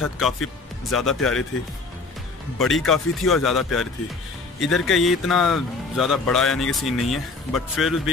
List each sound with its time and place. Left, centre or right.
0.0 s speech: centre
2.8 s speech: centre